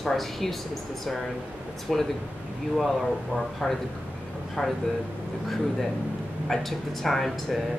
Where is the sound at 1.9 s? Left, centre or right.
Centre.